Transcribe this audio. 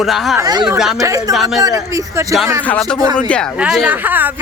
রাহা, ওই গ্রামের খালাতো বোন ওইটা, ওই যে। রাহা।